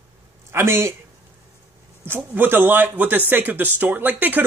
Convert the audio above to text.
I mean, with the sake of the story, like, they could